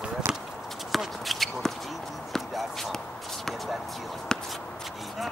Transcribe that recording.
Wherever. Go to ADT.com. Get that feeling.